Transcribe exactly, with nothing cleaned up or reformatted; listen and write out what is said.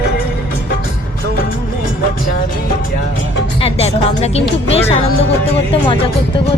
আর দেখো, আমরা কিন্তু বেশ আনন্দ করতে করতে, মজা করতে করতে।